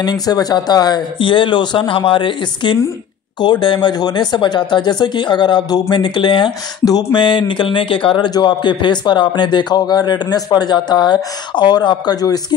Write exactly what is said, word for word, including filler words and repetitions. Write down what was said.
से बचाता है। ये लोशन हमारे स्किन को डैमेज होने से बचाता है। जैसे कि अगर आप धूप में निकले हैं, धूप में निकलने के कारण जो आपके फेस पर आपने देखा होगा रेडनेस पड़ जाता है और आपका जो स्किन।